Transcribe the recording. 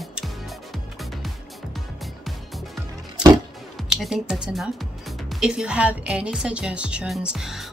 I think that's enough. If you have any suggestions